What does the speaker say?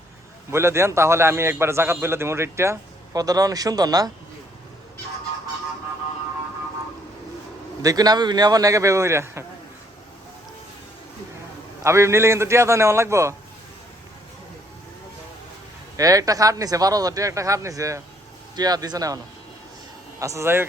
বলে দেন, তাহলে আমি একবার জাকাত বলে দিব রেটটা। পর্দাটা অনেক সুন্দর না? দেখুন, আমি নিয়ে আবার নেগে বেগ হইরা আমি নিলে কিন্তু টিয়া তো নেওয়া লাগবো। একটা খাট নিছে 12,000 টিয়া, একটা খাট নিছে, টিয়া দিছে না এখনো। আচ্ছা, যাই হোক।